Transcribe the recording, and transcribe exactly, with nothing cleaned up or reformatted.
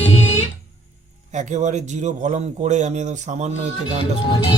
একেবারে zero volume করে আমি একদম সামান্য এতে গানটা শোনাচ্ছি।